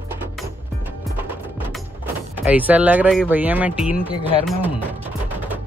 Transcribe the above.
ऐसा लग रहा है कि भैया मैं टीन के घर में हूँ।